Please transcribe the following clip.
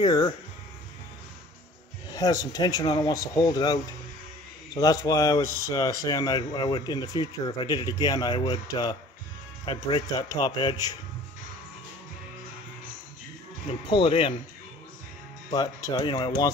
Here has some tension on it, wants to hold it out. So that's why I was saying I would, in the future, if I did it again, I'd break that top edge and pull it in, but you know, it wants.